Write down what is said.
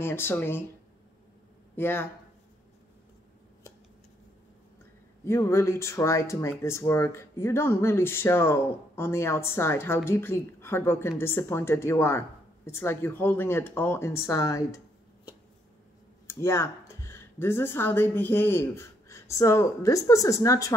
Financially. Yeah. You really try to make this work. You don't really show on the outside how deeply heartbroken, disappointed you are. It's like you're holding it all inside. Yeah, this is how they behave. So this person is not trying.